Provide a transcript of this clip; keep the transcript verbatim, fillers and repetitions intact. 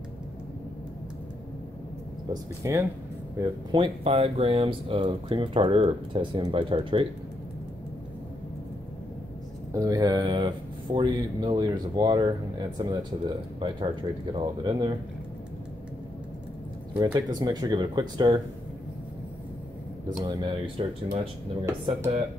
As best we can. We have zero point five grams of cream of tartar or potassium bitartrate. And then we have forty milliliters of water. I'm gonna add some of that to the bitartrate to get all of it in there. So we're gonna take this mixture, give it a quick stir. Doesn't really matter, you stir it too much. And then we're gonna set that.